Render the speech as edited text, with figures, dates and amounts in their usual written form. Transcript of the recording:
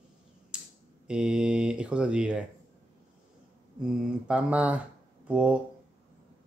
E cosa dire? Parma può